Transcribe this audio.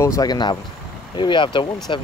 Volkswagen Avant. Here we have the